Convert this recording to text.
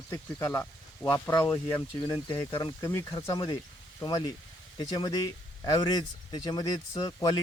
प्रत्येक पिकाला वापरावं ही आमची विनंती आहे, कारण कमी खर्चामध्ये तुम्हाला त्याच्यामध्ये ॲव्हरेज, त्याच्यामध्येच क्वालिटी.